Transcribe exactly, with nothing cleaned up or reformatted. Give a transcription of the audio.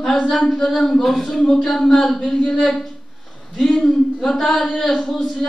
Farzandlaring bo'lsin mukammal bilgilik, din va tarix.